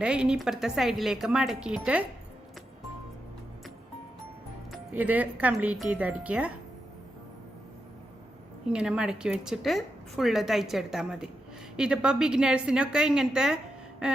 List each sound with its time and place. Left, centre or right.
0.0 s a woman's voice: centre
4.7 s speech: centre
8.7 s a woman's voice: centre
14.0 s a sound: centre